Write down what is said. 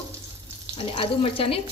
અને આદુ મરચાંની.